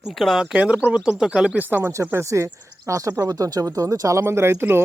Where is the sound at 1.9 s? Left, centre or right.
Right.